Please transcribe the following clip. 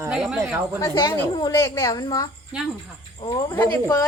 รับได้เขาเพิ่น ป้าแสงนี่ฮู้เลขแล้วแมันบ่ ยังค่ะ โอ้ท่านได้เปิด